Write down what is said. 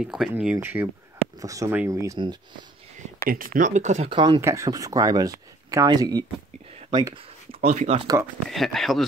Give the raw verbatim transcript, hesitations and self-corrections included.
Quitting YouTube for so many reasons. It's not because I can't get subscribers. Guys, like, all the people that's got helped.